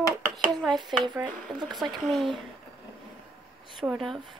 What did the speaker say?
Here's my favorite. It looks like me, sort of.